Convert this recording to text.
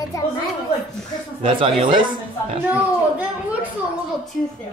That's on your list? No, that looks a little too thin.